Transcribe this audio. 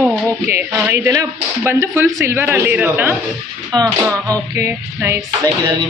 Okay, ಹಾಂ, ಇದೆಲ್ಲ ಬಂದು ಫುಲ್ ಸಿಲ್ವರಲ್ಲಿ ಇರುತ್ತಾ? ಹಾಂ, okay, nice. Like ಇದರಲ್ಲಿ.